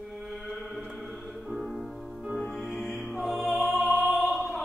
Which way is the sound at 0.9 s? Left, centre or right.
Centre.